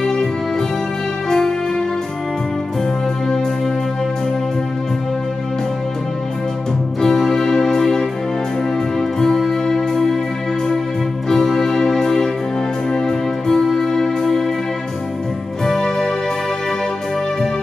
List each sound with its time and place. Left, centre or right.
0.0 s music: centre
7.0 s music: centre
11.2 s music: centre
15.6 s music: centre